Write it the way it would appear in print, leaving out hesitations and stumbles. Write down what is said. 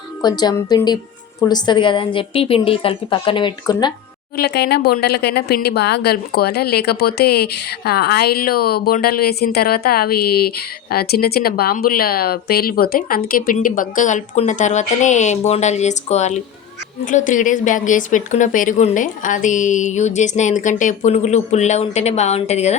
కొంచెం పిండి పులుస్తుంది కదా అని చెప్పి పిండి కలిపి పక్కన పెట్టుకున్న. పునుగులకైనా బొండాలకైనా పిండి బాగా కలుపుకోవాలి, లేకపోతే ఆయిల్లో బొండాలు వేసిన తర్వాత అవి చిన్న చిన్న బాంబుల్లా పేలిపోతాయి. అందుకే పిండి బగ్గ కలుపుకున్న తర్వాతనే బోండాలు చేసుకోవాలి. ఇంట్లో 3 డేస్ బ్యాక్ చేసి పెట్టుకున్న పెరుగు ఉండే, అది యూజ్ చేసిన, ఎందుకంటే పునుగులు పుల్లగా ఉంటేనే బాగుంటుంది కదా.